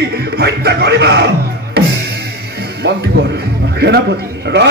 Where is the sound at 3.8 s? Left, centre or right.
Right.